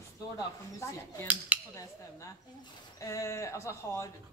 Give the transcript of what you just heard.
Står da for musikken på det stevnet. Altså har.